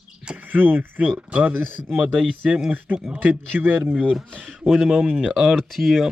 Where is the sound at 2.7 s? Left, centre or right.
Right.